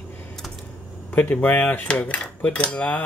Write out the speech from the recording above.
Put the brown sugar, put the lime.